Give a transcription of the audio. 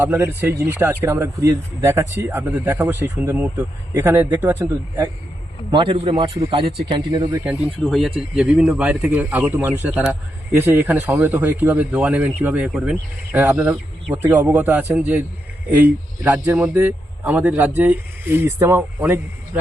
আপনাদের সেই জিনিসটা আজকের আমরা ঘুরিয়ে দেখাচ্ছি, আপনাদের দেখাবো সেই সুন্দর মুহূর্ত। এখানে দেখতে পাচ্ছেন তো মাঠের উপরে মাঠ শুধু কাজ হচ্ছে, ক্যান্টিনের উপরে ক্যান্টিন শুধু হয়ে যাচ্ছে। যে বিভিন্ন বাইরে থেকে আগত মানুষরা তারা এসে এখানে সমবেত হয়ে কীভাবে দোয়া নেবেন, কীভাবে এ করবেন। আপনারা প্রত্যেকে অবগত আছেন যে এই রাজ্যের মধ্যে আমাদের রাজ্যে এই ইজতেমা অনেক।